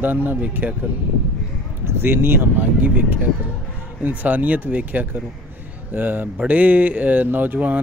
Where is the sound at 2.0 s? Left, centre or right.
Right.